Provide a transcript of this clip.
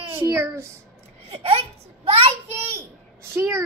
Cheers. It's spicy. Cheers.